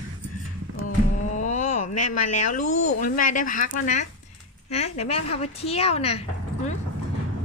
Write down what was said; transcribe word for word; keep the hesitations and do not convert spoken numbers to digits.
โอ้แม่มาแล้วลูกแม่ได้พักแล้วนะ ฮะเดี๋ยวแม่พาไปเที่ยวนะหึ